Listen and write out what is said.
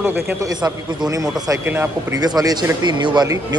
लोग देखें तो इस आपकी कुछ दोनों मोटरसाइकिल है, आपको प्रीवियस वाली अच्छी लगती है, न्यू वाली। न्यू।